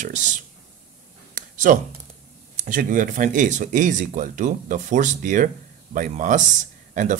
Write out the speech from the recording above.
So we have to find A. So A is equal to the force there by mass, and the